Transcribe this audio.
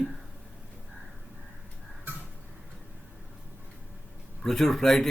প্রচুর ফ্লাইট।